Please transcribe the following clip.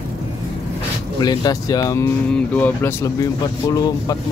Melintas jam 12 lebih 44.